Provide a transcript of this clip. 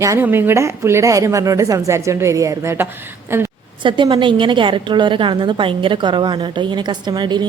ഞാനും അമ്മയും കൂടെ പുള്ളിയുടെ കാര്യം പറഞ്ഞുകൊണ്ട് സംസാരിച്ചുകൊണ്ട് വരികയായിരുന്നു കേട്ടോ. സത്യം പറഞ്ഞാൽ ഇങ്ങനെ ക്യാരക്ടറുള്ളവരെ കാണുന്നത് ഭയങ്കര കുറവാണ് കേട്ടോ. ഇങ്ങനെ കസ്റ്റമർ ഡീലിംഗ്.